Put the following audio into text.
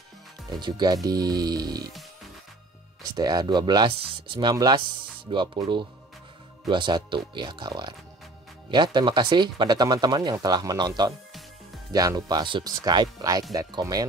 Dan juga di STA 12, 19, 20, 21 ya kawan. Ya, terima kasih pada teman-teman yang telah menonton. Jangan lupa subscribe, like, dan komen.